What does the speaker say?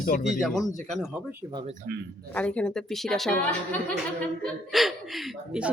যেমন যেখানে হবে সেভাবে যাবে। আর এখানে তো পিসিরা সব।